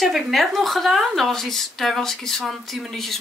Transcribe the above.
Heb ik net nog gedaan. Daar was ik iets van 10 minuutjes.